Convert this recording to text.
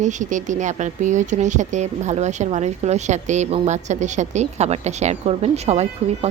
শীতের দিনে আপনার প্রিয়জনের সাথে, ভালোবাসার মানুষগুলোর সাথে এবং বাচ্চাদের সাথে খাবারটা শেয়ার করবেন, সবাই খুবই।